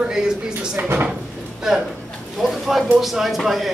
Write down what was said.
A is B is the same number. Then multiply both sides by A.